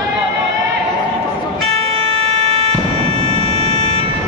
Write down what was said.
(no speech)